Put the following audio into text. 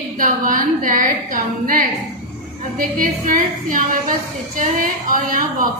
The one that come next. अब देखिए students, यहाँ हमारे पास पिक्चर है और यहाँ बॉक्स।